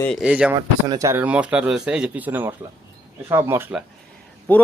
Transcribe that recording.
এই যে আমার পিছনে চারের মশলা রয়েছে, এই যে পিছনে মশলা, সব মশলা। পুরো।